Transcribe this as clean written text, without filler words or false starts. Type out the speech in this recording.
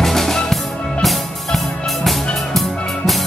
(no speech)